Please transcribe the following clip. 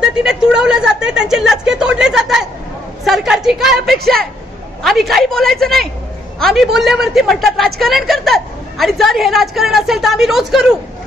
पद्धतीने तुडवलं जातंय, त्यांचे लचके तोडले जात आहेत. सरकारची काय अपेक्षा आहे? आम्ही काही बोलायचं नाही. आम्ही बोलल्यावरती म्हणतात राजकारण करतात आणि जर हे राजकारण असेल तर आम्ही रोज करू.